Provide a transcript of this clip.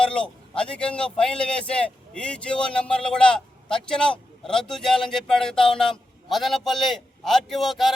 అధికంగా ఫైన్లు వేసే ఈ జీవో నెంబర్లు కూడా తక్షణం రద్దు చేయాలని చెప్పి అడుగుతా ఉన్నాం. మదనపల్లి ఆర్టీఓ.